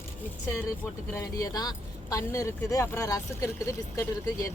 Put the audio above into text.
மிச்சரு போட்டுக்கிற வேண்டியதான். பண்ணு இருக்குது, அப்புறம் ரசுக்கு இருக்குது, பிஸ்கட் இருக்குது.